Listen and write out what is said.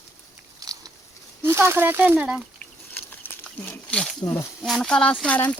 ఇంకా అక్కడ ఎట్ట వెళ్ళినాడా? వస్తున్నాడు. వెనకాల వస్తున్నాడంట.